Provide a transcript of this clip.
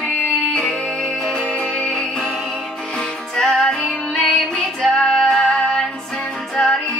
Me. Daddy made me dance and Daddy.